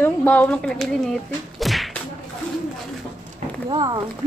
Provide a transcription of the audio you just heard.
Yung baho ng kilikili nito. Yeah.